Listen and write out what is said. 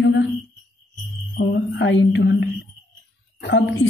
होगा, I into 100। अब।